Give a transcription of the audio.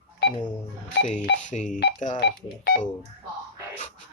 144900